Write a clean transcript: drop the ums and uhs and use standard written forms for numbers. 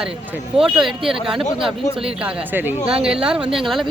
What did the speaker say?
Photo எடுத்து எனக்கு அனுப்புங்க அப்படின்னு சொல்லியிருக்காங்க. நாங்க எல்லாரும் வந்து எங்களால.